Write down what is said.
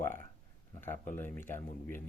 ว่านะครับ ก็เลยมีการหมุนเวียน